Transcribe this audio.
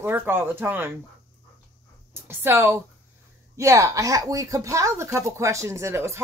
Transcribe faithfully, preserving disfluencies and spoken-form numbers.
Work all the time. So, yeah, I ha- we compiled a couple questions and it was